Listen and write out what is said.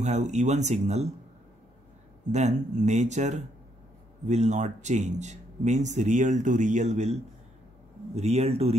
Have even signal, then nature will not change, means real to real